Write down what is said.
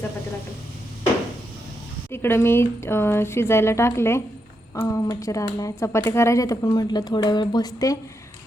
चपाती लाटू. तिकडं मी शिजायला टाकले. मच्छर आलाय. चपात्या करायच्या आहेत, पण म्हटलं थोडा वेळ बसते.